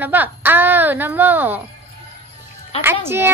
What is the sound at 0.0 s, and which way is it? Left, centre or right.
A woman's voice, centre.